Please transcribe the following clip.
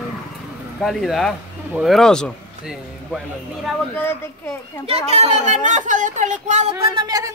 Calidad. Poderoso. Sí, bueno. Mira, vos, yo desde que ya quedó ganoso de otro licuado. ¿Cuándo me hacen?